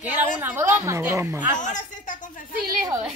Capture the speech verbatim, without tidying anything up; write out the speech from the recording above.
Que era una broma. Una broma. Ahora sí está confesando. Sí, lejos.